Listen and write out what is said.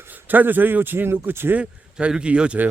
자, 이제 저희 요 진입로 끝이 자, 이렇게 이어져요.